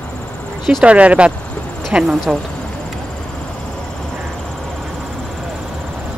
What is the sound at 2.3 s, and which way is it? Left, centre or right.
Speech, centre.